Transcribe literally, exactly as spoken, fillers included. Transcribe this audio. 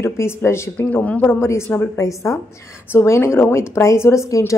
Rupees plus shipping. ரொம்ப ரொம்ப reasonable price தான். ஸோ வேணுங்கிறவங்க இது ப்ரைஸோட ஸ்க்ரீன்ஷாட்.